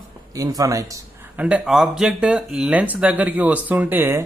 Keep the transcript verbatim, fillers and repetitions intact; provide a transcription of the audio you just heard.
infinite. అంటే object lens దగ్గరికి వస్తుంటే.